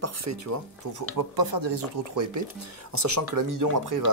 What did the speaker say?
Parfait, tu vois. Faut pas faire des risottos trop épais, en sachant que l'amidon après va.